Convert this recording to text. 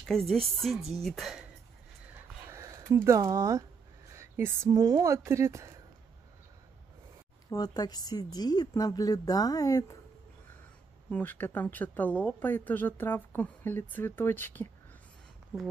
Здесь сидит. Да, и смотрит. Вот так сидит, наблюдает. Мушка там что-то лопает уже травку или цветочки.